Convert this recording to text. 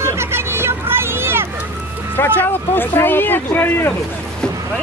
Как они ее проедут? Сначала пусть проедут.